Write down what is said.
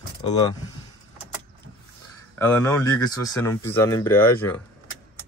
Olha lá. Ela não liga se você não pisar na embreagem, ó.